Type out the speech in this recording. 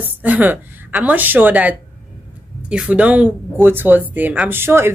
I'm not sure that if we don't go towards them, I'm sure if